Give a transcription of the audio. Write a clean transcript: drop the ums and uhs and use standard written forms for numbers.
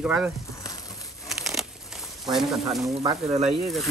Các bác ơi. Quay nó cẩn thận, bác lấy.